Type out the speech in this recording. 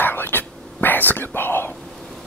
College basketball.